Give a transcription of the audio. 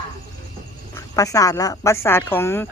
ปราสาทละปราสาทของ